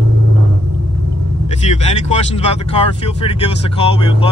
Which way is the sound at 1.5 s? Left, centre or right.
Centre.